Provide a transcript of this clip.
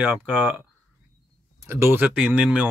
आपका 2 से 3 दिन में।